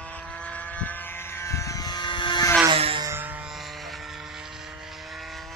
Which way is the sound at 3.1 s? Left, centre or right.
Right.